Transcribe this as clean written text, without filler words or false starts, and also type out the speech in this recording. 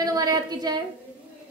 तुम्हारे हाथ की चाय।